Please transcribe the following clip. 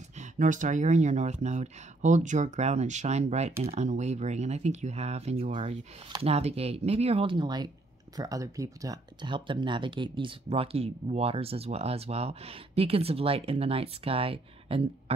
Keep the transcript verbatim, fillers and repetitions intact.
North Star, you're in your North Node. Hold your ground and shine bright and unwavering. And I think you have, and you are. You navigate. Maybe you're holding a light for other people to, to help them navigate these rocky waters as well, as well. Beacons of light in the night sky and are